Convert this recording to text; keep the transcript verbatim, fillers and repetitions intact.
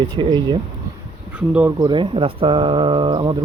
এই যে সুন্দর করে রাস্তা আমাদের।